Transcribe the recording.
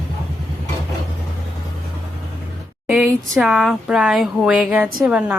এই চা প্রায় হয়ে গেছে, এবার।